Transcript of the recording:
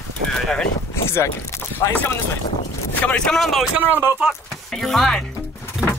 All right, ready? Exactly. All right, he's coming this way. He's coming around the boat. He's coming around the boat. Fuck. You're mine.